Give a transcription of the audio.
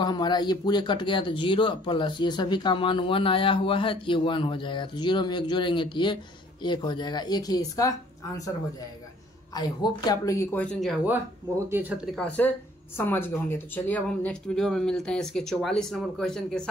हमारा ये पूरे कट गया तो 0 प्लस ये सभी का मान 1 आया हुआ है तो ये 1 हो जाएगा, तो 0 में 1 जोड़ेंगे तो ये 1 हो जाएगा, 1 ही इसका आंसर हो जाएगा। I hope कि आप लोग ये क्वेश्चन जो है वह बहुत ही अच्छा तरीका से समझ गए होंगे। तो चलिए अब हम नेक्स्ट वीडियो में मिलते हैं इसके 44 नंबर क्वेश्चन के साथ।